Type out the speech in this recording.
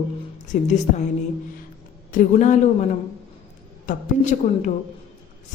సిద్ధిస్తాయని, త్రిగుణాలు మనం తప్పించుకుంటూ.